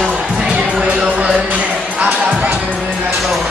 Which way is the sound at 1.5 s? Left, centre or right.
Right.